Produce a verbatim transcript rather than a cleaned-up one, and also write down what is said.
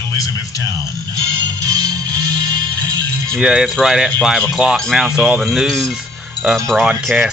Elizabethtown. Yeah, it's right at five o'clock now, so all the news uh, broadcasts.